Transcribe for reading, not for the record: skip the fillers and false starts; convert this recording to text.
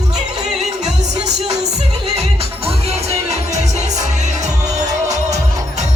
Gelin gözyaşını silin, bu gecenin gecesi.